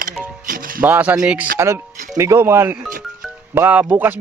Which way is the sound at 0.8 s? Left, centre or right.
Right.